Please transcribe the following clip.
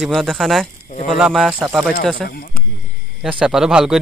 জীৱনত দেখা নাই। এইফালে আমাৰ চেপা পাতি আছে। ইয়াৰ চেপাটো ভালকৈ।